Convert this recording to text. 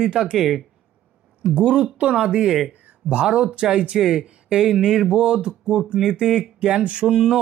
তাকে গুরুত্ব না দিয়ে ভারত চাইছে এই নির্বোধ কূটনীতিক জ্ঞানশূন্য।